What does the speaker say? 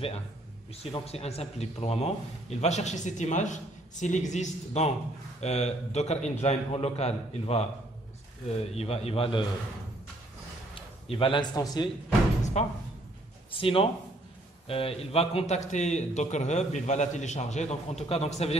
V1. Ici, donc, c'est un simple déploiement. Il va chercher cette image. S'il existe dans Docker Engine en local, il va l'instancier, n'est-ce pas? Sinon, il va contacter Docker Hub, il va la télécharger. Donc, en tout cas, donc ça veut dire